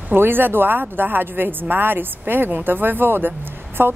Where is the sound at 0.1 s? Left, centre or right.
Right.